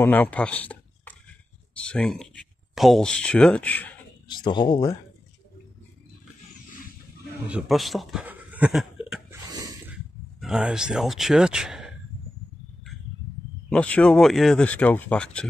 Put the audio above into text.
We're now past St. Paul's Church. It's the hall there. There's a bus stop. There's the old church. Not sure what year this goes back to.